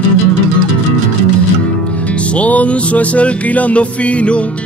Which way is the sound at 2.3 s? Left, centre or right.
Left.